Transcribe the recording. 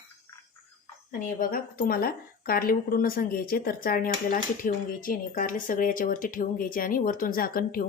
आणि हे बघा, तुम्हाला कारले उकडून नसून घ्यायचे तर चाळणी आपल्याला अशी ठेवून घ्यायची आणि कारले सगळे याच्यावरती ठेवून घ्यायचे आणि वरतून झाकण ठेवून.